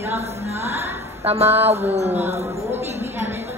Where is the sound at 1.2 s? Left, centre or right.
Centre.